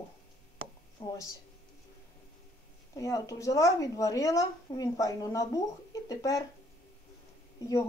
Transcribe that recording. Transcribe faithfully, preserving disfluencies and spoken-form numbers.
Ось. То я от взяла, відварила, він файно набух, і тепер його.